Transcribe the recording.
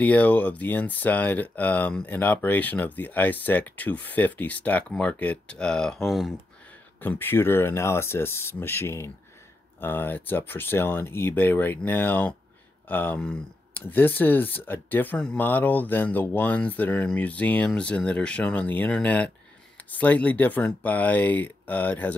Video of the inside and operation of the ISEC 250 stock market home computer analysis machine. It's up for sale on eBay right now. This is a different model than the ones that are in museums and that are shown on the internet. Slightly different by it has